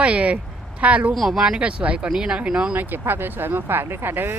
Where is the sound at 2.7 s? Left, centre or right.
Right.